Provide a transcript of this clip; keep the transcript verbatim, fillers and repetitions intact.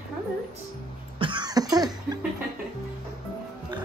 Hurt.